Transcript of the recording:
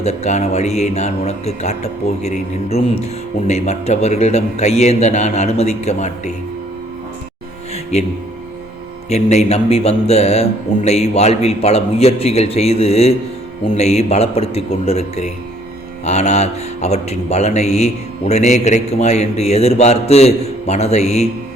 அதற்கான வழியை நான் உனக்கு காட்டப் போகிறேன் என்றும் உன்னை மற்றவர்களிடம் கையேந்த நான் அனுமதிக்க மாட்டேன். என்னை நம்பி வந்த உன்னை வாழ்வில் பல முயற்சிகள் செய்து உன்னை பலப்படுத்தி கொண்டிருக்கிறேன். ஆனால் அவற்றின் பலனை உடனே கிடைக்குமா என்று எதிர்பார்த்து மனதை